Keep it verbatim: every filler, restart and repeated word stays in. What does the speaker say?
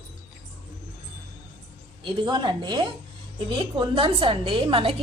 ఇదిగోనండి, ఇవి కుందన్స్ అండి మనకి.